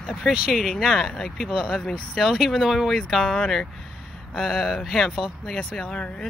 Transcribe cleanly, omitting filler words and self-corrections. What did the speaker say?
Appreciating that, like people that love me still, even though I'm always gone, or a handful, I guess we all are.